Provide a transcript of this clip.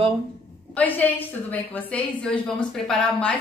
Bom. Oi gente, tudo bem com vocês? E hoje vamos preparar mais